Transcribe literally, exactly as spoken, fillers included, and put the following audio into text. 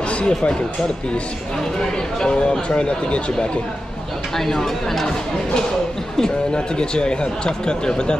See if I can cut a piece. Oh, I'm trying not to get you, Becky. I know, I'm kind of. Trying not to get you. I had a tough cut there, but that's.